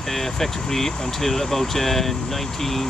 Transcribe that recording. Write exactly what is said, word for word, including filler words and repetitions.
uh, effectively until about uh, nineteen.